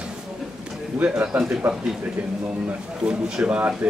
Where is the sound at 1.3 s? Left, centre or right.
Right.